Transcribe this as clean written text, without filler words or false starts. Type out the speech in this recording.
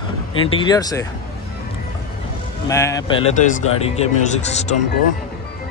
Interior से मैं पहले तो इस गाड़ी के म्यूज़िक सिस्टम को।